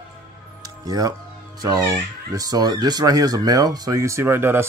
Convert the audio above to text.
Yep. So this right here is a male. So you can see right there, that's